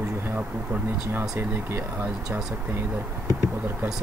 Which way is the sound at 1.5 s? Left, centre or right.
Right.